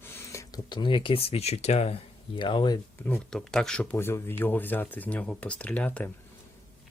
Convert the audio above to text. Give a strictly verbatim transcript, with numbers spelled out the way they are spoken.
Тобто, ну, якесь відчуття є, але, ну, тобто, так, щоб його взяти, з нього постріляти.